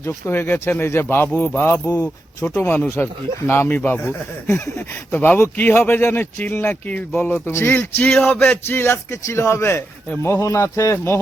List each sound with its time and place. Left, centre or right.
0.0 s speech: left
2.6 s speech: left
4.4 s speech: left
5.1 s speech: left